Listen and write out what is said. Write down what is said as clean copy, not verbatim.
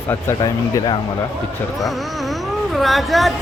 7चा timing दिला आहे आम्हाला पिक्चरचा. राजा.